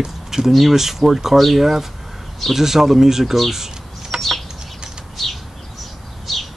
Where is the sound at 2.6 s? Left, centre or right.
Centre.